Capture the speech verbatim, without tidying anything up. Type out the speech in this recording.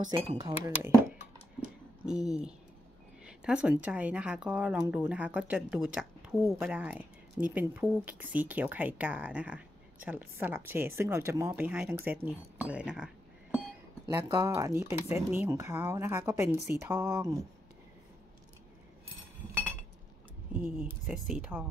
เซตของเขาเลย นี่ ถ้าสนใจนะคะก็ลองดูนะคะ ก็จะดูจากพู่ก็ได้ นี่เป็นพู่สีเขียวไข่กานะคะ สลับเฉดซึ่งเราจะมอบไปให้ทั้งเซตนี้เลยนะคะ แล้วก็อันนี้เป็นเซตนี้ของเขานะคะ ก็เป็นสีทอง นี่เซตสีทอง